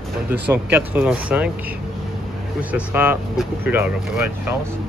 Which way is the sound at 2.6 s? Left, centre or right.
Centre.